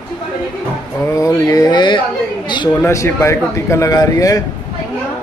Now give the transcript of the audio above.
और ये सोना शिव भाई को टीका लगा रही है।